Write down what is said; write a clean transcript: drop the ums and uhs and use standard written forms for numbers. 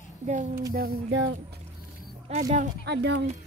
Dong, dong, dong. Adong, adong.